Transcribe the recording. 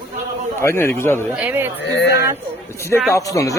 Aydın eriği güzeldir ya. Evet, güzel. Çilek de Aksu'dan.